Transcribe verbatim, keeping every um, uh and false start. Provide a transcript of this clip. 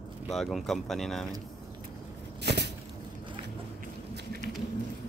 Bagong company namin.